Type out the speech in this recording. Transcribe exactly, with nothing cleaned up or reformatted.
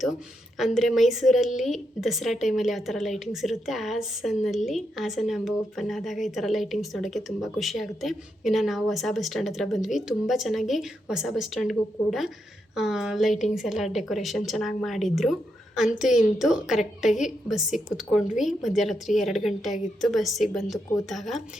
ಅಂದರೆ ಮೈಸೂರಲ್ಲಿ ದಸರಾ ಟೈಮಲ್ಲಿ ಯಾವ ಥರ ಲೈಟಿಂಗ್ಸ್ ಇರುತ್ತೆ, ಹಾಸನಲ್ಲಿ ಹಾಸನಾಂಬ ಓಪನ್ ಆದಾಗ ಈ ಥರ ಲೈಟಿಂಗ್ಸ್ ನೋಡೋಕ್ಕೆ ತುಂಬ ಖುಷಿಯಾಗುತ್ತೆ. ಇನ್ನು ನಾವು ಹೊಸ ಬಸ್ ಸ್ಟ್ಯಾಂಡ್ ಹತ್ರ ಬಂದ್ವಿ. ತುಂಬ ಚೆನ್ನಾಗಿ ಹೊಸ ಬಸ್ ಸ್ಟ್ಯಾಂಡ್ಗೂ ಕೂಡ ಲೈಟಿಂಗ್ಸ್ ಎಲ್ಲ ಡೆಕೋರೇಷನ್ ಚೆನ್ನಾಗಿ ಮಾಡಿದರು. ಅಂತೂ ಇಂತೂ ಕರೆಕ್ಟಾಗಿ ಬಸ್ಸಿಗೆ ಕೂತ್ಕೊಂಡ್ವಿ. ಮಧ್ಯರಾತ್ರಿ ಎರಡು ಗಂಟೆ ಆಗಿತ್ತು ಬಸ್ಸಿಗೆ ಬಂದು ಕೂತಾಗ.